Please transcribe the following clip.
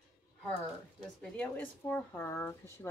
Her. This video is for her because she